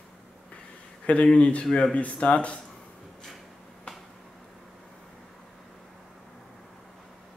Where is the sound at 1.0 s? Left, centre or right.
Left.